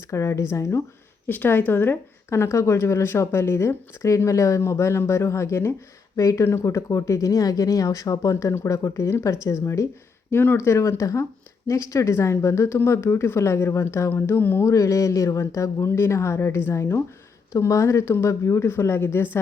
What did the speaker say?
ಕಡ ಡಿಸೈನು ಇಷ್ಟ ಆಯಿತು ಅಂದರೆ ಕನಕ ಗೋಲ್ಡ್ ಜ್ಯುವೆಲ್ಲರಿ ಶಾಪಲ್ಲಿದೆ. ಸ್ಕ್ರೀನ್ ಮೇಲೆ ಮೊಬೈಲ್ ನಂಬರು ಹಾಗೆಯೇ ವೆಯ್ಟನ್ನು ಕೂಡ ಕೊಟ್ಟಿದ್ದೀನಿ, ಹಾಗೆಯೇ ಯಾವ ಶಾಪು ಅಂತಲೂ ಕೂಡ ಕೊಟ್ಟಿದ್ದೀನಿ, ಪರ್ಚೇಸ್ ಮಾಡಿ. ನೀವು ನೋಡ್ತಿರುವಂತಹ ನೆಕ್ಸ್ಟ್ ಡಿಸೈನ್ ಬಂದು ತುಂಬ ಬ್ಯೂಟಿಫುಲ್ ಆಗಿರುವಂತಹ ಒಂದು ಮೂರು ಎಳೆಯಲ್ಲಿರುವಂತಹ ಗುಂಡಿನ ಹಾರ ಡಿಸೈನು. ತುಂಬ ಅಂದರೆ ತುಂಬ ಬ್ಯೂಟಿಫುಲ್ ಆಗಿದೆ.